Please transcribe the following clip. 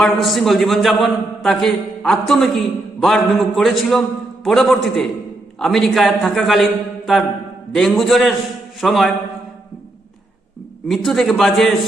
উচ্ছৃঙ্খল জীবনযাপন তাকে আত্মমুখী বার বিমুখ করেছিল। পরবর্তীতে আমেরিকায় থাকাকালীন তার ডেঙ্গু জ্বরের সময় মৃত্যু থেকে বাঁচিয়ে।